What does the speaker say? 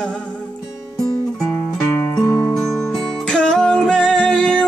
Kalme.